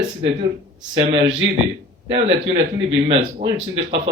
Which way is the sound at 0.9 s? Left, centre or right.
Centre.